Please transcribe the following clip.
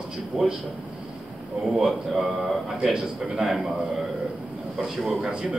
Чуть больше. Вот. Опять же, вспоминаем борщевую корзину.